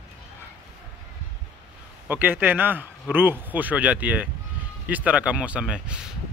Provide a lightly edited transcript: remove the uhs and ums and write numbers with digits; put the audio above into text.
वो कहते हैं ना, रूह खुश हो जाती है, इस तरह का मौसम है।